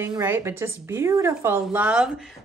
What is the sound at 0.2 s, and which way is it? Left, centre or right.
Speech, right.